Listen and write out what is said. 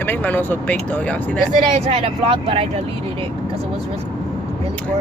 It makes my nose look big though. Y'all see that? Yesterday I tried a vlog, but I deleted it because it was really, really boring.